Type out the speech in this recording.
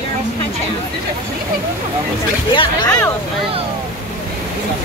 Punch out. Yeah. Ow.